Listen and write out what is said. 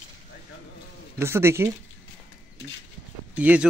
दोस्तों देखिए, ये जो